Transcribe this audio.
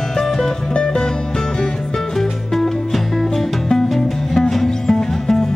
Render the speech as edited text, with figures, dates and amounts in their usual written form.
(no speech)